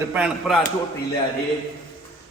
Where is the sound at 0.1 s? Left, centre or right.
Centre.